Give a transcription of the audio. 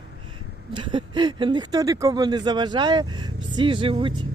Ніхто нікому не заважає, всі живуть.